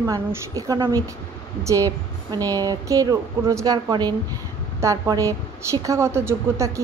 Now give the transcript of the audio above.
মানুষ, ইকোনমিক যে মানে কে রোজগার করেন, তারপরে শিক্ষাগত যোগ্যতা কী।